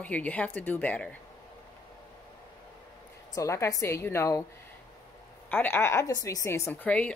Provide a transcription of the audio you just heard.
Here, you have to do better. So like I said, you know, I just be seeing some crazy.